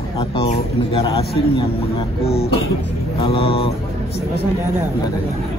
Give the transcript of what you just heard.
Atau negara asing yang mengaku kalau Rasa nggak ada. Nggak ada ya.